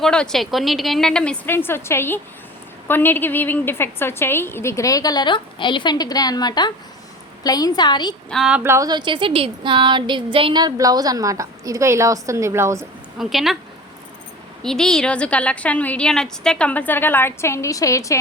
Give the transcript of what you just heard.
కూడా వచ్చాయి. కొన్నిటికి ఏంటంటే మిస్ప్రింట్స్ వచ్చాయి, కొన్నిటికి వీవింగ్ డిఫెక్ట్స్ వచ్చాయి. ఇది grey colour, elephant grey అనమాట. ప్లెయిన్ శారీ. బ్లౌజ్ వచ్చేసి డిజైనర్ బ్లౌజ్ అనమాట. ఇదిగో ఇలా వస్తుంది బ్లౌజ్. ఓకేనా? ఇది ఈరోజు కలెక్షన్. వీడియో నచ్చితే కంపల్సరీగా లైక్ చేయండి, షేర్ చేయండి.